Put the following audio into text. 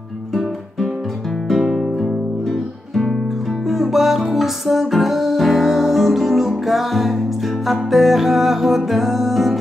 Um barco sangrando no cais, a terra rodando.